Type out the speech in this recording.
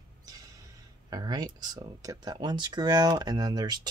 Alright, so get that one screw out, and then there's